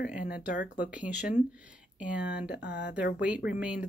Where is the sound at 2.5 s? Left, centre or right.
Left.